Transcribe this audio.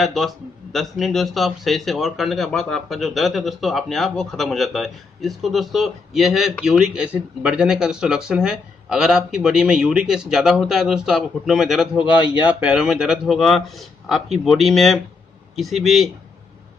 10 minute दोस्तों आप सही से और करने के बाद आपका जो दर्द है दोस्तों अपने आप वो खत्म हो जाता है। इसको दोस्तों यह है यूरिक एसिड बढ़ जाने का दोस्तों लक्षण है। अगर आपकी बॉडी में यूरिक एसिड ज़्यादा होता है दोस्तों, आपको घुटनों में दर्द होगा या पैरों में दर्द होगा, आपकी बॉडी में किसी भी।